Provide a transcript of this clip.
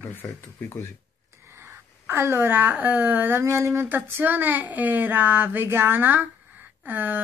Perfetto, qui così. Allora, la mia alimentazione era vegana.